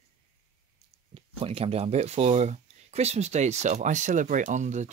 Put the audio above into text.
Pointing the camera down a bit. For Christmas Day itself, I celebrate on the